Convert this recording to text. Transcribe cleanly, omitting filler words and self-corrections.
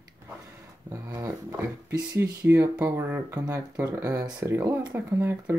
PC here, power connector, serial ATA connector.